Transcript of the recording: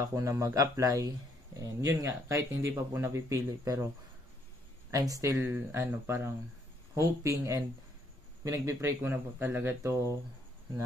Ako na mag-apply. And yun nga, kahit hindi pa po napipili, pero I'm still, parang hoping and pinagpipray ko na po talaga to.